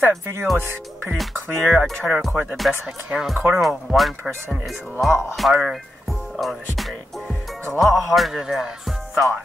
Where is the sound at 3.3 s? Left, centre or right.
Right.